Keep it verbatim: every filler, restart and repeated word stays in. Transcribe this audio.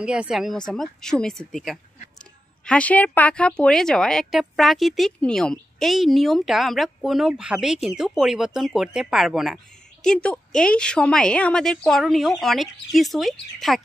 সঙ্গে আছে আমি মোসাম্মদ সুমি সিদ্দিকা। হাঁসের পাখা পড়ে যাওয়া একটা প্রাকৃতিক নিয়ম। এই নিয়মটা আমরা কোনোভাবেই কিন্তু পরিবর্তন করতে পারবো না, কিন্তু এই সময়ে আমাদের করণীয় অনেক কিছুই থাকে।